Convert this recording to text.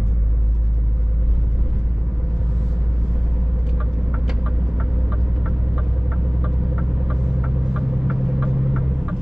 (no speech)